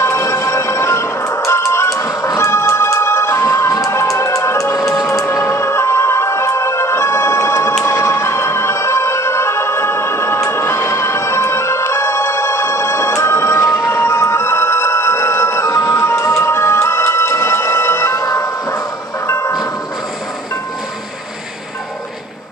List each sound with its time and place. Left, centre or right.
0.0 s music: left
4.7 s music: centre
5.0 s music: left